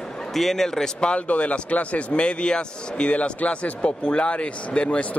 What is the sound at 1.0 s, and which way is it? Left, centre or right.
Speech, left.